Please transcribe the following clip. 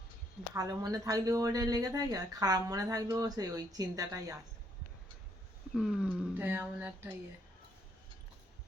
ভালো মনে থাকলেও ওটা লেগে থাকে, আর খারাপ মনে থাকলেও সেই ওই চিন্তাটাই আসে। এটা এমন একটা ইয়ে।